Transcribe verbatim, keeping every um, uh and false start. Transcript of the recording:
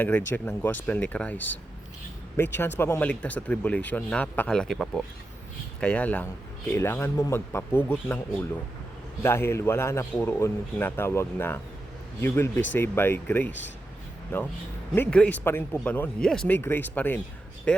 Nag-reject ng gospel ni Christ. May chance pa bang maligtas sa tribulation? Napakalaki pa po. Kaya lang, kailangan mo magpapugot ng ulo dahil wala na po roon yung tinatawag na you will be saved by grace. No? May grace pa rin po ba noon? Yes, may grace pa rin. Pero